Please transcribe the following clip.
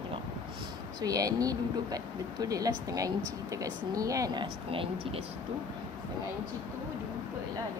Tengok. So yang ni duduk kat betul dia lah, setengah inci kita kat sini kan. Setengah inci kat situ. Setengah inci tu jumpa lah.